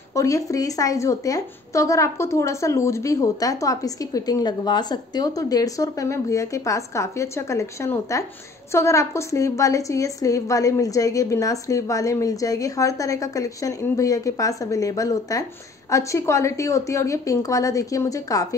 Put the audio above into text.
और ये free size होते हैं, तो अगर आपको थोड़ा सा लूज भी होता है तो आप इसकी फिटिंग लगवा सकते हो। तो 150 रुपये में भैया के पास काफ़ी अच्छा कलेक्शन होता है। सो अगर आपको स्लीव वाले चाहिए स्लीव वाले मिल जाएंगे, बिना स्लीव वाले मिल जाएंगे। हर तरह का कलेक्शन इन भैया के पास अवेलेबल होता है, अच्छी क्वालिटी होती है। और ये पिंक वाला देखिए मुझे काफ़ी